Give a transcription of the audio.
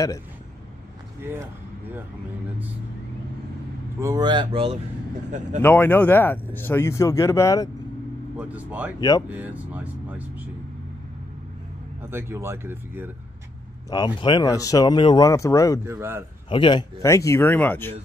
It. Yeah. I mean, it's where we're at, brother. No, I know that. Yeah. So you feel good about it? What, this bike? Yep. Yeah, it's a nice, nice machine. I think you'll like it if you get it. I'm planning on it, so I'm going to go run up the road. Go ride it. Okay. Yeah. Thank you very much. Yeah.